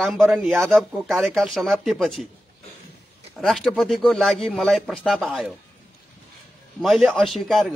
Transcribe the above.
रामवरण यादवको कार्यकाल समाप्तिपछि राष्ट्रपतिको लागि मलाई प्रस्ताव आयो। मैले अस्वीकार।